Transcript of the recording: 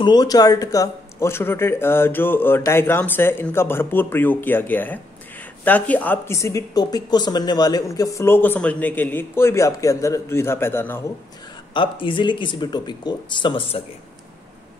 Flow chart का और छोटे छोटे जो डायग्राम्स है इनका भरपूर प्रयोग किया गया है, ताकि आप किसी भी टॉपिक को समझने वाले उनके फ्लो को समझने के लिए कोई भी आपके अंदर दुविधा पैदा ना हो, आप इजीली किसी भी टॉपिक को समझ सकें।